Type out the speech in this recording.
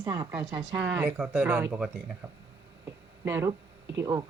สหประชาชาติ เลขเคาน์เตอร์เดินปกตินะครับ ในรูปวิดีโอ